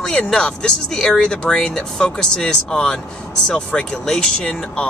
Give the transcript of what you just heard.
Enough, this is the area of the brain that focuses on self-regulation,